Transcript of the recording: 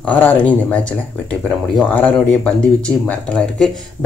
RR அணி இந்த மேட்ச்சில் வெற்றி பெற முடியும். ஆர்ஆருடைய பந்து வீச்சு மிரட்டலாக இருக்குது.